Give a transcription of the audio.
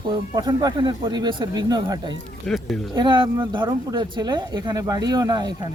পঠন পাঠনের পরিবেশের বিঘ্ন ঘটায়। এরা ধরমপুরের ছেলে, এখানে বাড়িও না এখানে।